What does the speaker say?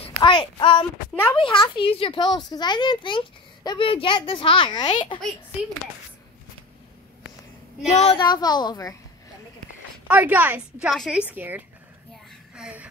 All right, now we have to use your pillows because I didn't think that we would get this high, right? Wait, sleeping bags. No, that'll fall over. Yeah, make it. All right, guys. Josh, are you scared? Yeah.